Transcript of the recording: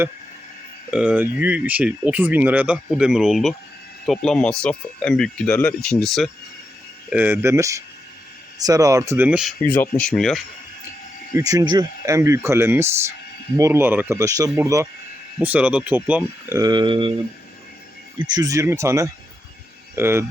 30 bin liraya da bu demir oldu. Toplam masraf en büyük giderler ikincisi demir. Sera artı demir 160 milyar. Üçüncü en büyük kalemimiz borular arkadaşlar. Burada bu serada toplam 320 tane.